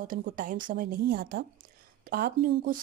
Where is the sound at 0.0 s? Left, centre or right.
Right.